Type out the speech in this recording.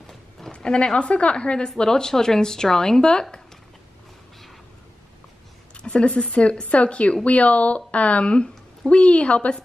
And then I also got her this little children's drawing book. So this is so, so cute. Wheel, we help us